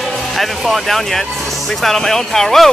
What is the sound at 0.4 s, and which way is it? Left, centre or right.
Speech, centre.